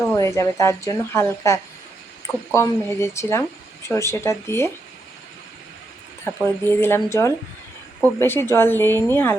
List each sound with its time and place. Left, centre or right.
0.0 s speech: centre
6.2 s speech: centre